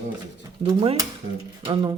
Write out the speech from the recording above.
Думаєш? Так. А ну.